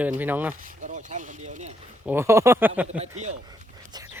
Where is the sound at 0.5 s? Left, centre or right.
Right.